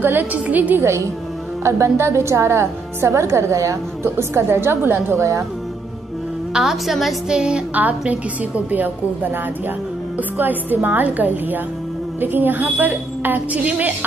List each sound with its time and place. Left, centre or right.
0.0 s a woman's voice: right
0.7 s a woman's voice: right
6.5 s a woman's voice: centre
7.3 s music: centre
8.1 s a woman's voice: right